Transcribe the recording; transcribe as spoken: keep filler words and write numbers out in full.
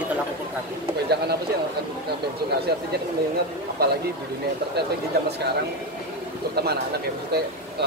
Tolak ukur kami. Wejangan apa sih yang akan Kak Bensu kasih? Artinya kan mengingat apalagi di dunia entertainment di zaman sekarang, terutama anak-anak ya, maksudnya.